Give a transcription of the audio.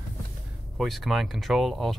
Voice command control, auto.